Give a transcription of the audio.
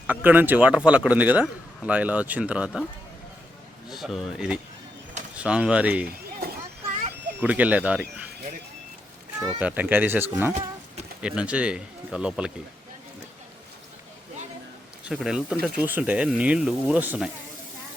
అక్కడ నుంచి water fall అక్కడ ఉంది కదా, అలా ఇలా వచ్చిన తర్వాత సో ఇది స్వామివారి గుడికి వెళ్ళే దారి. సో ఒక టెంకాయ తీసేసుకుందాం ఇటు నుంచి ఇంకా లోపలికి. సో ఇక్కడ వెళ్తుంటే చూస్తుంటే నీళ్లు ఊరొస్తున్నాయి.